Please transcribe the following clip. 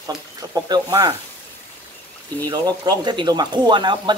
ความสกปรกออกมา ทีนี้เราก็กรองเสร็จ ทีนี้เรามาคั่วนะครับ ไม่